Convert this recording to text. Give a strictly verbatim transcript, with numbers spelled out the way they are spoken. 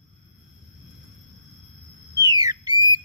(no speech)